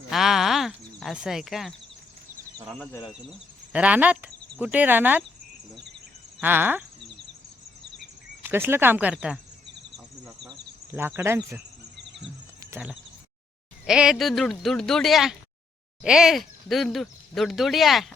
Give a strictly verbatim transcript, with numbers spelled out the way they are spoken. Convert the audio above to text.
हा, असं आहे का? रानात जायला लागतं ना. रानात? कुठे रानात? हा, कसलं काम करता? आपली लाकडा. लाकडांचं. हं, चला. ए दूध दूध दूध दूध या. ए दूध दूध दूध दूध या.